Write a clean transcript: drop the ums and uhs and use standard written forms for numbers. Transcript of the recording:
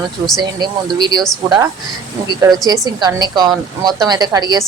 చూసేయండి ముందు వీడియోస్ కూడా. ఇంక ఇక్కడ వచ్చేసి ఇంకా అన్ని మొత్తం అయితే కడిగేసి.